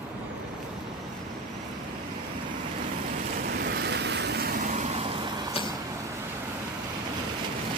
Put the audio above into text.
(no speech)